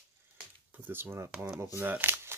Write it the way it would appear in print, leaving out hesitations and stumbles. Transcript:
Put this one up while I'm open that.